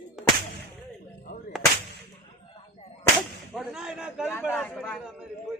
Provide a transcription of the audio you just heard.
என்ன கல்படாசு.